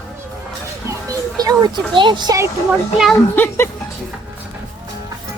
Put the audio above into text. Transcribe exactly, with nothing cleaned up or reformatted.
કેવું છે, બે શર્ટ મોકલાવું.